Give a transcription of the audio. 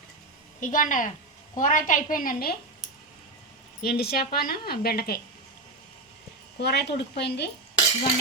ఇదిగోండి కూర అయితే అయిపోయిందండి. ఎండు చేపను బెండకాయ కూర అయితే ఉడికిపోయింది. ఇదిగోండి.